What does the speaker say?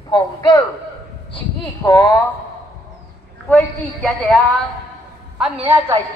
苹果、奇异果，果子真济项，啊，明仔载。